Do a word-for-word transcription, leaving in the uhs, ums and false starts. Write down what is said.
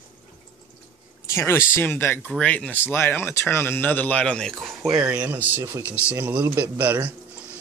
Can't really see him that great in this light. I'm gonna turn on another light on the aquarium and see if we can see him a little bit better.